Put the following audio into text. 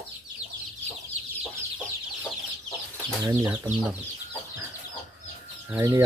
Nah ini ya teman-teman. Nah ini.